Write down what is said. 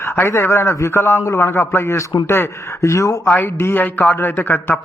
అయితే ఎవరైనా వికలాంగులు కనుక అప్లై చేసుకుంటే UIDAI card అయితే.